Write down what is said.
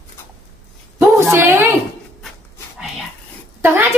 不行。哎呀，等下。